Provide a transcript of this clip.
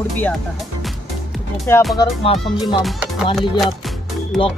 भी आता है। तो जैसे आप अगर मान लीजिए आप लॉक।